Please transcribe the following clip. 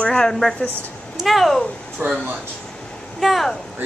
We're having breakfast? No. We're having lunch. No.